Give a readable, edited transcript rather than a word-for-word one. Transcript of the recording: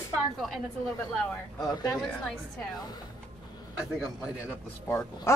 Sparkle, and it's a little bit lower. Oh, okay, that one's nice too. I think I might end up with Sparkle.